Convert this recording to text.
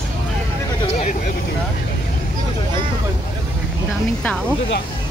Ang daming tao.